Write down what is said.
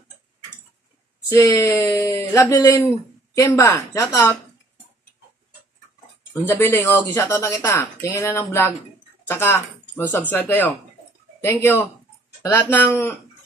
Si Lovely Lynn Kemba, shout out. Ang sa biling, oh, shout out na kita. Tingin na ng vlog. Saka, mag-subscribe kayo. Thank you. Sa lahat ng